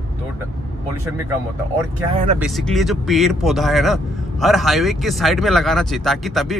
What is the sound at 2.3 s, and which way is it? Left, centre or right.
Speech, centre.